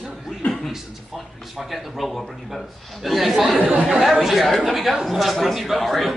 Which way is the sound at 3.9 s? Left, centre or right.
Centre.